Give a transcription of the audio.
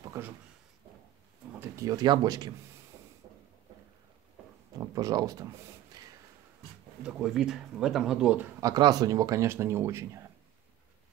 Покажу. Вот такие вот яблочки. Вот, пожалуйста. Такой вид. В этом году вот окрас у него, конечно, не очень.